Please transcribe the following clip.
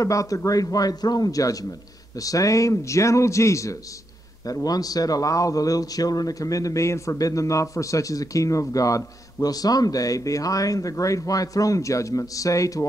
About the great white throne judgment? The same gentle Jesus that once said, "Allow the little children to come into me and forbid them not, for such is the kingdom of God," will someday, behind the great white throne judgment, say to